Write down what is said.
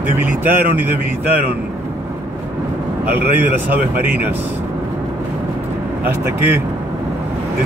Debilitaron y debilitaron al rey de las aves marinas, hasta que, de